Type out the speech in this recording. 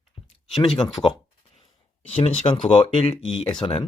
쉬는 시간 국어. 쉬는 시간 국어 1, 2에서는.